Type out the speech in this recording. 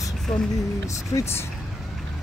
From the street.